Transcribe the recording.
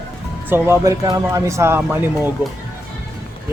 So babalik na naman kami sa Manimogo.